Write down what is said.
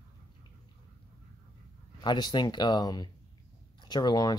I just think Trevor Lawrence